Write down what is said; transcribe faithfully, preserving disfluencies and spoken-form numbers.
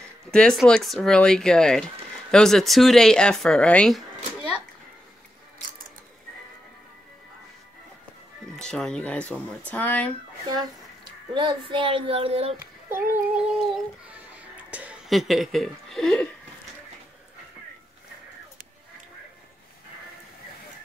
This looks really good. It was a two-day effort, right? Yep. I'm showing you guys one more time. Yeah.